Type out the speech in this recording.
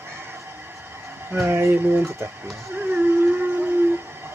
Hai, lu ta.